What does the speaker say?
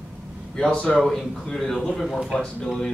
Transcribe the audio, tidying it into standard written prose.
We also included a little bit more flexibility.